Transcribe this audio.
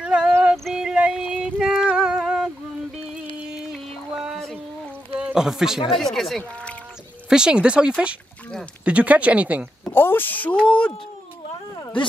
Oh, fishing. Fishing. This how you fish? Yeah. Did you catch anything? Oh, shoot! This